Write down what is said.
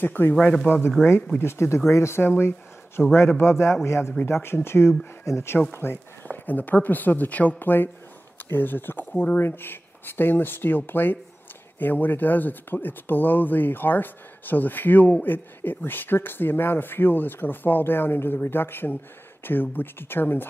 Basically right above the grate, we just did the grate assembly. So right above that, we have the reduction tube and the choke plate. And the purpose of the choke plate is it's a 1/4 inch stainless steel plate. And what it does, it's below the hearth, so the fuel, it restricts the amount of fuel that's going to fall down into the reduction tube, which determines